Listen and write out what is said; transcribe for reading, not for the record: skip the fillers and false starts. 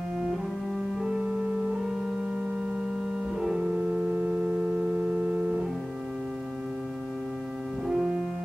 (no speech)